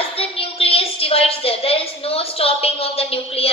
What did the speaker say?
As the nucleus divides there is no stopping of the nuclear.